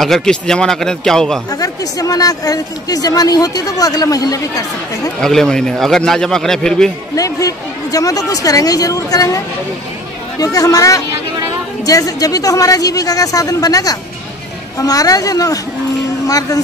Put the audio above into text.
अगर किस्त जमा ना करें तो क्या होगा? अगर किस्त जमा नहीं होती तो वो अगले महीने भी कर सकते हैं। अगले महीने अगर ना जमा करें फिर भी? नहीं, फिर जमा तो कुछ करेंगे ही, जरूर करेंगे, क्योंकि हमारा जैसे जब भी तो हमारा जीविका का साधन बनेगा। हमारा जो मार्गदर्शन।